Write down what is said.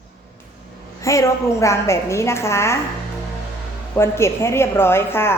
ให้รกรุงรังแบบนี้นะคะ ควรเก็บให้เรียบร้อยค่ะ